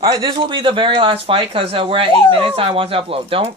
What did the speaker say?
Alright, this will be the very last fight because we're at 8 minutes and I want to upload. Don't.